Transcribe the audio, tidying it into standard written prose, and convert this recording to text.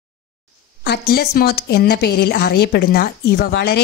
Atlas moth എന്ന പേരിൽ അറിയപ്പെടുന്ന ഇവ വളരെ